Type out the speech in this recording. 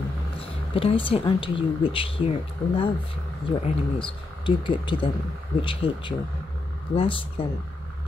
But I say unto you which hear, love your enemies, do good to them which hate you, bless them.